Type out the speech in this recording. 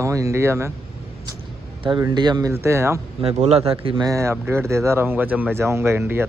हूँ इंडिया में, तब इंडिया में मिलते हैं हम। मैं बोला था कि मैं अपडेट देता रहूँगा जब मैं जाऊँगा इंडिया।